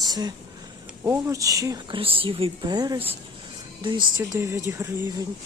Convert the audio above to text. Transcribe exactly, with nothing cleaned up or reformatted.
Це овочі, красивий перець двісті дев'ять гривень.